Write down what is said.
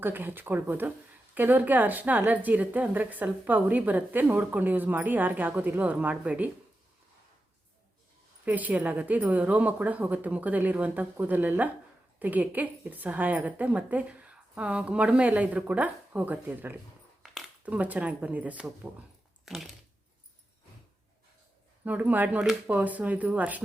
ಮುಖಕ್ಕೆ ಹಚ್ಕೊಳ್ಬೋದು. ಕೆಲವ್ರಿಗೆ ಅರಿಶಿನ ಅಲರ್ಜಿ ಇರುತ್ತೆ, ಅಂದರೆ ಸ್ವಲ್ಪ ಉರಿ ಬರುತ್ತೆ, ನೋಡ್ಕೊಂಡು ಯೂಸ್ ಮಾಡಿ. ಯಾರಿಗೆ ಆಗೋದಿಲ್ವೋ ಅವ್ರು ಮಾಡಬೇಡಿ. ಫೇಶಿಯಲ್ ಆಗುತ್ತೆ ಇದು, ರೋಮ ಕೂಡ ಹೋಗುತ್ತೆ. ಮುಖದಲ್ಲಿರುವಂಥ ಕೂದಲೆಲ್ಲ ತೆಗಿಯೋಕ್ಕೆ ಇದು ಸಹಾಯ ಆಗುತ್ತೆ. ಮತ್ತು ಮೊಡವೆ ಎಲ್ಲ ಇದ್ದರೂ ಕೂಡ ಹೋಗುತ್ತೆ ಇದರಲ್ಲಿ. ತುಂಬ ಚೆನ್ನಾಗಿ ಬಂದಿದೆ ಸೋಪು. ನೋಡಿ, ಮಾಡಿ ನೋಡಿ. ಇದು ಅರಿಶಿನ.